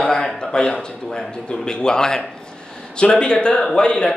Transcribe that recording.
Lah kan, tak payah macam tu kan, macam tu lebih kurang lah kan. So Nabi kata,